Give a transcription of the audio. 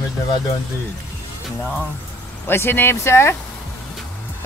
It never done to it. No. What's your name, sir?